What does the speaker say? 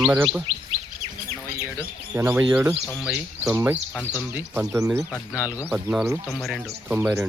Number చెప్పు. 87 87 90 90 19 19 14 14 92. 92.